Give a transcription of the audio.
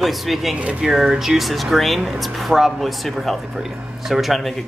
Speaking, if your juice is green, it's probably super healthy for you. So we're trying to make it